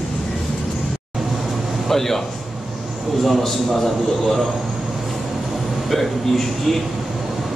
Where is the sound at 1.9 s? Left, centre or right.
Centre.